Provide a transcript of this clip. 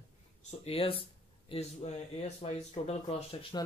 So ASY is total cross sectional.